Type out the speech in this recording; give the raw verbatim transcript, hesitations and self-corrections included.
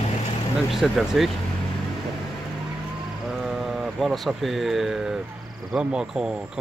Même si c'est. Voilà, ça fait vingt mois qu'on.